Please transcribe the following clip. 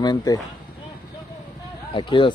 Aquí.